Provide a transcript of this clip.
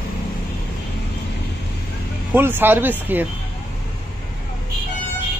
Full service किए।